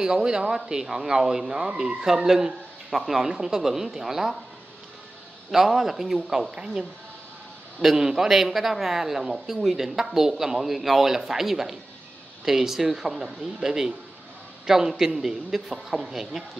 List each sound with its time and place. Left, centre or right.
0.0 s speech: centre
5.5 s speech: centre
6.5 s speech: centre